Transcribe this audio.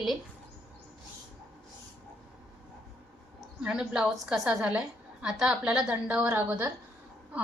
आणि ब्लाऊज कसा झाला आहे. आता आपल्याला दंडावर अगोदर.